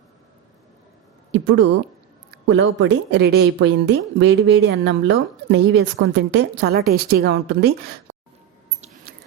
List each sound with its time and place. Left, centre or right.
1.3 s a woman's voice: right